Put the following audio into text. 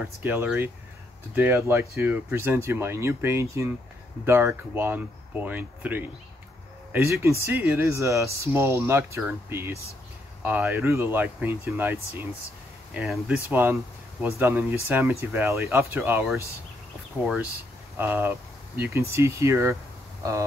Arts Gallery. Today I'd like to present you my new painting, Dark 1.3. As you can see, it is a small nocturne piece. I really like painting night scenes, and this one was done in Yosemite Valley after hours, of course. You can see here